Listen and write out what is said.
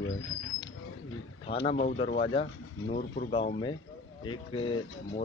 थाना मऊ दरवाजा नूरपुर गांव में एक।